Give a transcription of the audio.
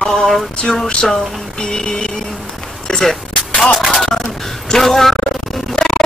救生兵。谢谢。好。中。